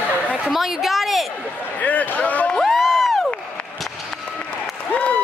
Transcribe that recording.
All right, come on, you got it. Yeah, John. Woo!